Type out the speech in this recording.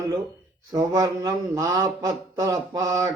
సువర్ణం నాపత్రపాక.